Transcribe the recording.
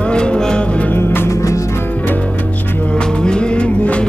Lovers strolling.